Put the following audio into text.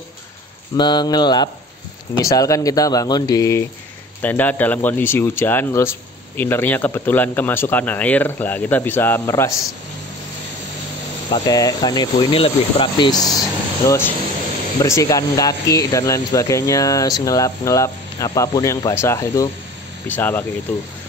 Mengelap, misalkan kita bangun di tenda dalam kondisi hujan, terus innernya kebetulan kemasukan air, lah kita bisa meras pakai kanebo ini lebih praktis. Terus bersihkan kaki dan lain sebagainya, ngelap-ngelap apapun yang basah itu bisa pakai itu.